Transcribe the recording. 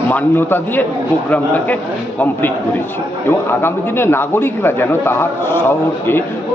মান্যতা দিয়ে প্রোগ্রামটাকে কমপ্লিট করেছি এবং আগামী দিনে নাগরিকরা যেন তাহার শহরকে।